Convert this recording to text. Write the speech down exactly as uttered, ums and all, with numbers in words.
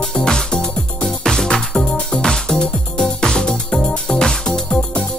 (no speech)